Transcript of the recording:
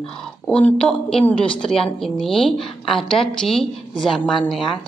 Untuk industrian ini ada di zaman ya.